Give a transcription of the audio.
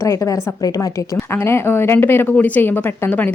വേറെ സെപ്പറേറ്റ് മാറ്റി വയ്ക്കും. അങ്ങനെ രണ്ട് പേരൊക്കെ കൂടി ചെയ്യുമ്പോൾ പെട്ടെന്ന് പണി.